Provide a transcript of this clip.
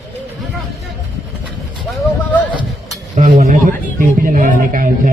ทางหัวหน้าชุดจึงพิจารณาในการใช้